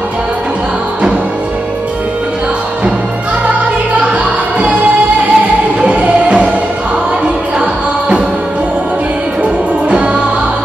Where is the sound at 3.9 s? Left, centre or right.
Right.